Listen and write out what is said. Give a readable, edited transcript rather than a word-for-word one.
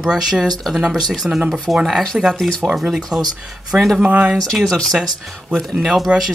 Brushes, the number 6 and the number 4, and I actually got these for a really close friend of mine. She is obsessed with nail brushes.